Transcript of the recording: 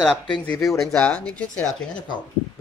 Đạp kênh review đánh giá những chiếc xe đạp chính hãng nhập khẩu.